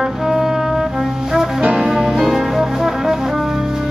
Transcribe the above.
(no speech)